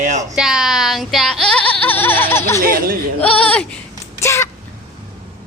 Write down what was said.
จางจางเออ มันเรียนเลย เอ้ยจ้า